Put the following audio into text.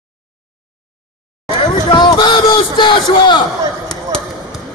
Here we go. Vamos, Joshua!